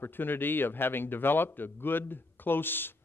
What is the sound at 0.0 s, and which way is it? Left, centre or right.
A man's voice, left.